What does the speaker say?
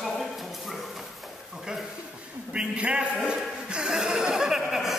Pull through. Okay? Being careful.